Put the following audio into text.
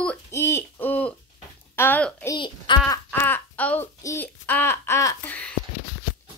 E U O E R R O E R R.